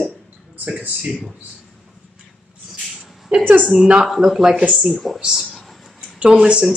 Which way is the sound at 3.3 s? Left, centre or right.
Right.